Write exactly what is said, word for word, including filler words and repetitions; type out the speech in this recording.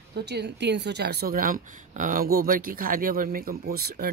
तो तीन सौ चार सौ ग्राम गोबर की खाद या वर्मी कंपोस्ट।